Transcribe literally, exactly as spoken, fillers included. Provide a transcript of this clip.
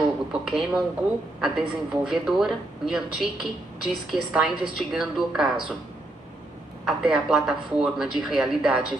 Jogo Pokémon Go, a desenvolvedora, Niantic, diz que está investigando o caso. Até a plataforma de realidade.